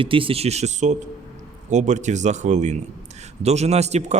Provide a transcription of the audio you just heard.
2600 обертів за хвилину. Довжина стібка.